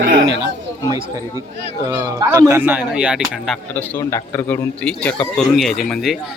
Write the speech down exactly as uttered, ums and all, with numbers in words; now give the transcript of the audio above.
येऊन आहे ना म्हैस खरेदी अं, करताना आहे ना, या ठिकाणी डॉक्टर असतो, डॉक्टरकडून ती चेकअप करून घ्यायची म्हणजे.